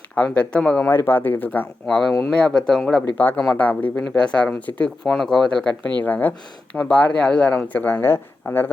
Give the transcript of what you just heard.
அவன் பெத்த மகன் மாதிரி பார்த்துக்கிட்டு இருக்கான், அவன் உண்மையாக பெற்றவங்க கூட அப்படி பார்க்க மாட்டான் அப்படி இப்படின்னு பேச ஆரம்பிச்சுட்டு ஃபோனை கோவத்தில் கட் பண்ணிடுறாங்க. பாரதி அழுக ஆரம்பிச்சிடுறாங்க. அந்த இடத்துல.